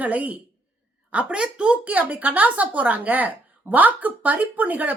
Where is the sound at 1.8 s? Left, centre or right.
Right.